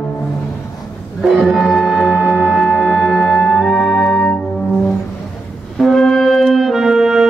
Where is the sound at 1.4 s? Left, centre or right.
Centre.